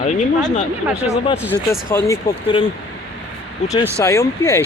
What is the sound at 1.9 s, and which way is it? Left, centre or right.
Speech, centre.